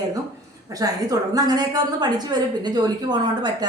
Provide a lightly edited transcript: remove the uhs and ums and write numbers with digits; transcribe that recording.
പക്ഷെ അതിന് തുടർന്ന് അങ്ങനെയൊക്കെ ഒന്ന് പഠിച്ചു വരും. പിന്നെ ജോലിക്ക് പോകണോണ്ട്.